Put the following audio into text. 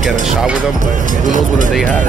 Get a shot with them, but I mean, who knows what the day has.